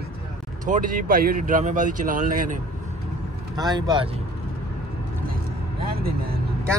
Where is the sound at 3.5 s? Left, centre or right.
Centre.